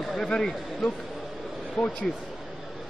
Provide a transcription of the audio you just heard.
Referee, look, coaches.